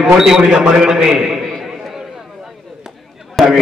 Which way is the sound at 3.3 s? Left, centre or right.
Centre.